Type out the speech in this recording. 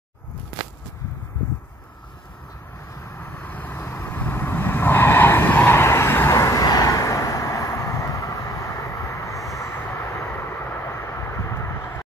(no speech)